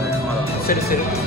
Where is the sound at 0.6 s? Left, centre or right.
Left.